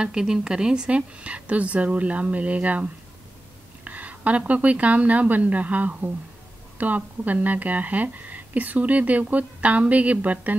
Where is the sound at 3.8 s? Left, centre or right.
Right.